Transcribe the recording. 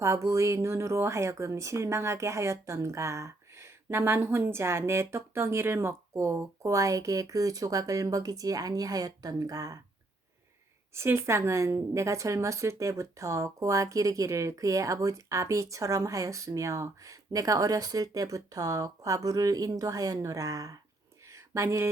과부의 눈으로 하여금 실망하게 하였던가. 나만 혼자 내 떡덩이를 먹고 고아에게 그 조각을 먹이지 아니하였던가. 실상은 내가 젊었을 때부터 고아 기르기를 그의 아비처럼 하였으며 내가 어렸을 때부터 과부를 인도하였노라. 만일